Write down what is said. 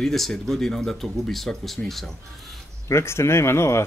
30 godina, onda to gubi svaku smisao. Rekli ste nema novaca.